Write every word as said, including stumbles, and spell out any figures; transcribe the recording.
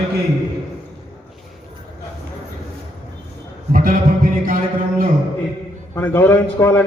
బట్టల పంపిణీ కార్యక్రమంలో మనం గౌరవించుకోవాలంటే.